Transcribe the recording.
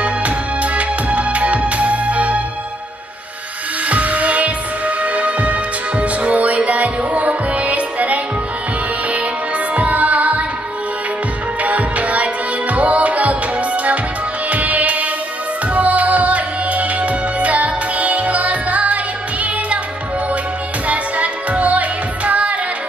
Если в чужой далекой стороне станет так одиноко, грустно мне, стоит закрыть глаза, и предо мной пейзаж откроется.